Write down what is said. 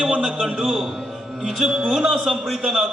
ಕಂಡು ನಿಜಕ್ಕೂ ನಾ ಸಂಪ್ರೀತನಾದ.